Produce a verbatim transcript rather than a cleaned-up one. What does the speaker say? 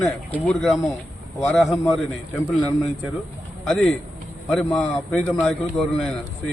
కొవ్వూరు గ్రామం వారాహమ్మారిని టెంపుల్ నిర్మించారు. అది మరి మా ప్రీతం నాయకులు గౌరవనీయులైన శ్రీ.